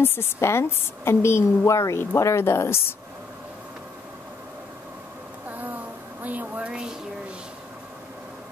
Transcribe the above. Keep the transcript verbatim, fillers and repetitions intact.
Suspense and being worried. What are those? Uh, when you're worried, you're.